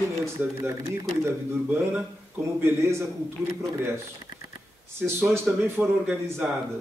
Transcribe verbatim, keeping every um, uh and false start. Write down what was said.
Da vida agrícola e da vida urbana, como beleza, cultura e progresso. Sessões também foram organizadas.